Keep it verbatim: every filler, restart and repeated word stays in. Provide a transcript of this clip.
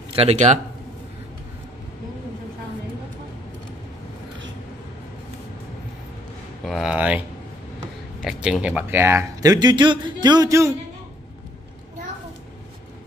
Coi được chưa? Rồi. Cắt chân thì bật ra. Chưa chưa chưa chưa chưa.